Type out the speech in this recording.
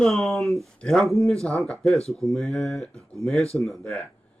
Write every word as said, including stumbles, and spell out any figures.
대한국민사랑 카페에서 구매, 구매했었는데.